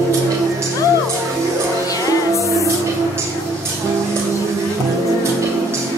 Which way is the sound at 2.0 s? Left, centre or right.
Left.